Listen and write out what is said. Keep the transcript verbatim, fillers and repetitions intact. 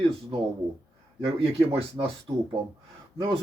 Знову якимось наступом. Не.